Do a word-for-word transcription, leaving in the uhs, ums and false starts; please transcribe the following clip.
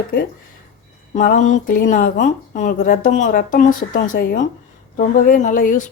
மலமும் clean ஆகும், நம்மளுக்கு ரத்தமும் ரத்தமும் சுத்தம் செய்யும். ரொம்பவே நல்லா யூஸ்.